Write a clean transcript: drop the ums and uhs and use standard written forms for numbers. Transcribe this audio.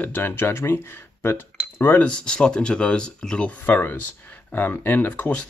Don't judge me, but rollers slot into those little furrows. And of course,